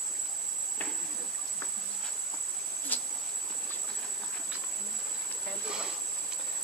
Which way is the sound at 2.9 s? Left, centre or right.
Left.